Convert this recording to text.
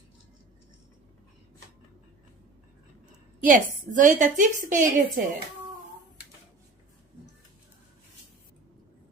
Yes, Joyita chips পেয়ে গেছে।